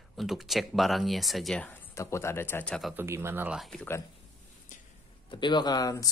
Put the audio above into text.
Untuk cek barangnya saja, takut ada cacat atau gimana lah gitu kan. Tapi bakalan.